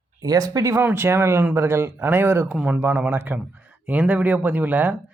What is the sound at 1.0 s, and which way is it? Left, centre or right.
Speech, right.